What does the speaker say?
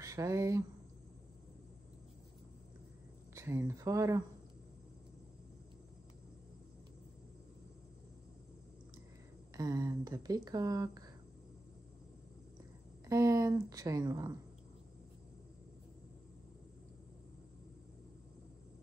Crochet, chain 4, and the peacock, and chain 1.